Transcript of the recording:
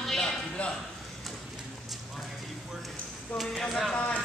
Keep it up. Keep it up. Keep working. Go, you don't got time.